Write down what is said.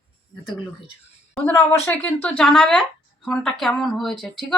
এতগুলো কিছু। বন্ধুরা অবশ্যই কিন্তু জানাবে ফোনটা কেমন হয়েছে, ঠিক আছে?